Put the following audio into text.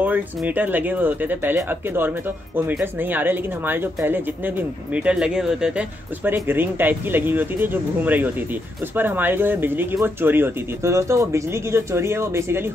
Volts metre लगे हुए होते थे पहले, अब के दौर में तो वो मीटर्स नहीं आ रहे, लेकिन हमारे जो पहले जितने भी मीटर लगे हुए होते थे उस पर एक रिंग टाइप की लगी हुई होती थी जो घूम रही होती थी, उस पर हमारे जो है बिजली की वो चोरी होती थी। तो दोस्तों वो बिजली की जो चोरी है वो बेसिकली